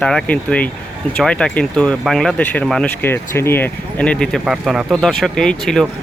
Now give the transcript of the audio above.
তারা কিন্তু এই জয়টা কিন্তু বাংলাদেশের মানুষকে ছিনিয়ে এনে দিতে পারতো না। তো দর্শক, এই ছিল।